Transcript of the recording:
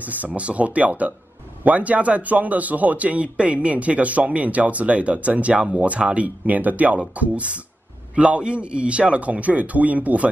是什么时候掉的。玩家在装的时候，建议背面贴个双面胶之类的，增加摩擦力，免得掉了哭死。老鹰以下的孔雀与秃鹰部分。